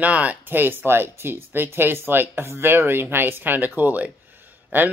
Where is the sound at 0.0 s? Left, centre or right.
Right.